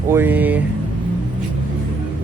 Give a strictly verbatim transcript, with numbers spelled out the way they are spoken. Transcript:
อุ้ย